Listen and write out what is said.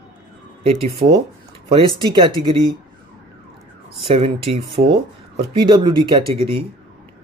84, for ST category 74, for PWD category.